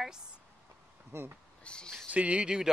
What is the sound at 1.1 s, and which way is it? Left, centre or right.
Speech, right.